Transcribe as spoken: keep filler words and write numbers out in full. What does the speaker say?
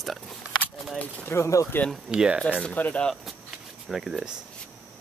Done. And I threw a milk in. Yeah. Just to put it out. Look at this.